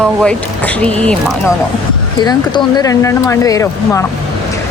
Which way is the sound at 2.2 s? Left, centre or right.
Centre.